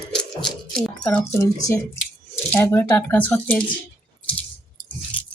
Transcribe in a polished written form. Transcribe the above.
টাটকা রক্ত বেরোচ্ছে, একবারে টাটকা সতেজ।